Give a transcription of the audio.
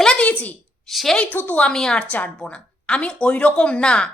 ফেলে দিয়েছি, সেই থুতু আমি আর চাটবো না। আমি ওই রকম না।